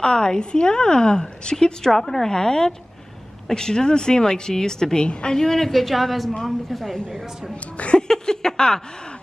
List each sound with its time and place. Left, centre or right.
0.0 s a woman's voice: centre
5.0 s a woman's voice: left; by 7.0 s centre
7.1 s a woman's voice: centre
7.7 s speech: left
8.1 s speech: centre